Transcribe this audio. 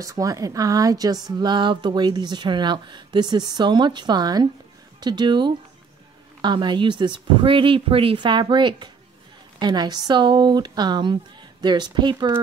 One, and I just love the way these are turning out. This is so much fun to do. I use this pretty, pretty fabric, and I sewed. There's paper.